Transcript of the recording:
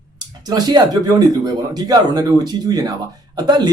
ကျွန်တော်ရှေ့ကပြောပြောနေသလိုပဲပေါ့နော်အဓိကရိုနယ်ဒိုကိုချီးကျူးနေတာပါ။အသက်